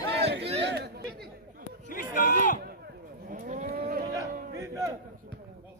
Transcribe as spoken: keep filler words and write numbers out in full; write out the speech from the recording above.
Κλειστό!